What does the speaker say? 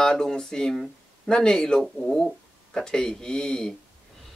lungsim na neih loh uh ka thei hi.